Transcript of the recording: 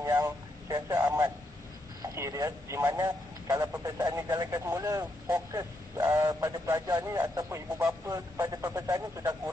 Yang saya rasa amat serius, di mana kalau peperiksaan ini dijalankan semula, fokus pada pelajar ni ataupun ibu bapa kepada peperiksaan ni sudah kurang.